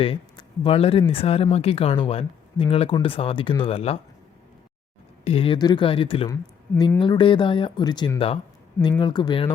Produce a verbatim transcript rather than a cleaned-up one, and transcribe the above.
വളരെ നിസാരമാക്കി കാണുവാൻ നിങ്ങളെക്കൊണ്ട് സാധിക്കുന്നതല്ല. ഏതൊരു കാര്യത്തിലും നിങ്ങളുടേതായ ഒരു ചിന്ത നിങ്ങൾക്ക് വേണം.